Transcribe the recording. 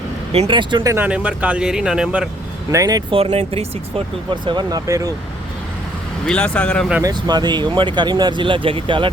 Interest ఉంటే నా number call చేయరి. నా నెంబర్ 9849364247. నా పేరు విలాసాగరం రమేష్. మాది ఉమ్మడి కరీంనగర్ జిల్లా జగిత్యాల.